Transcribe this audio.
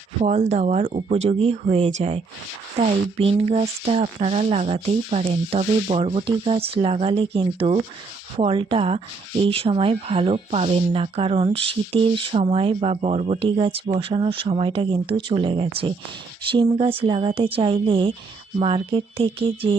ফল দেওয়ার উপযোগী হয়ে যায়। তাই বিন গাছটা আপনারা লাগাতেই পারেন। তবে বরবটি গাছ লাগালে কিন্তু ফলটা এই সময় ভালো পাবেন না, কারণ শীতের সময় বা বরবটি গাছ বসানোর সময়টা কিন্তু চলে গেছে। শিম গাছ লাগাতে চাইলে মার্কেট থেকে যে